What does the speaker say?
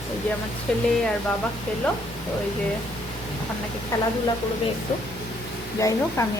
এই যে আমার ছেলে আর বাবা খেলো, তো এই যে এখন নাকি খেলাধুলা করবে একটু। যাই হোক, আমি।